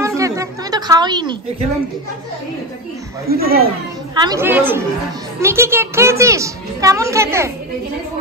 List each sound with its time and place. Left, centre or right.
0.0 s a sound: centre
3.3 s speech: right
4.1 s a woman's voice: centre